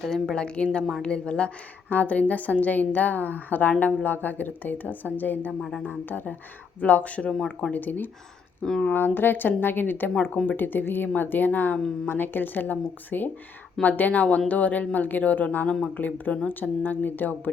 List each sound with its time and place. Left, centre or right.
0.0 s a woman's voice: centre
0.3 s a woman's voice: left
1.9 s a woman's voice: left
7.2 s a woman's voice: centre
7.7 s a woman's voice: left
8.6 s a woman's voice: centre
8.9 s a woman's voice: left